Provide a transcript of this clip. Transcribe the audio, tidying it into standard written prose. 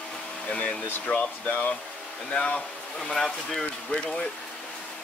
And then this drops down. And now what I'm gonna have to do is wiggle it.